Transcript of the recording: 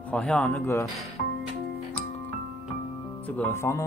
好像这个房东。